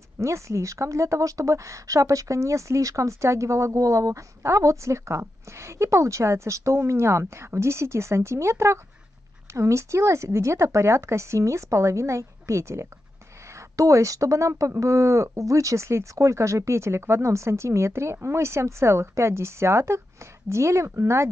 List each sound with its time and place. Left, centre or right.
0.2 s a woman's voice: right